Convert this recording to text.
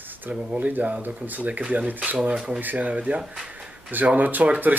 treba voliť a dokonca niekedy ani tí členovia komisie nevedia. Že ono človek, ktorý